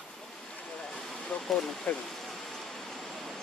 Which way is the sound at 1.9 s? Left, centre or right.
Left.